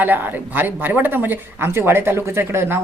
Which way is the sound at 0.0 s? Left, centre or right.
Right.